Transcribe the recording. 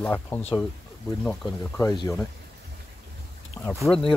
LiPon, so we're not going to go crazy on it. I've run the